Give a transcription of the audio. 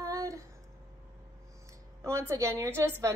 And once again, you're just